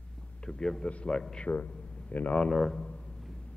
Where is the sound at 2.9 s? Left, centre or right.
Left.